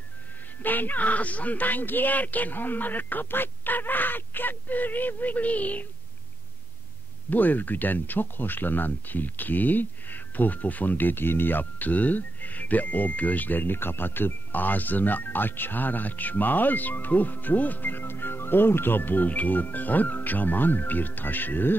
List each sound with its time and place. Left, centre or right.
0.6 s speech: left
7.2 s speech: left